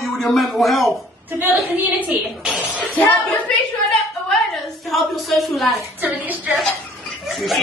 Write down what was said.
You with your mental health. To build a community. To help your spiritual awareness. To help your social life. To release stress.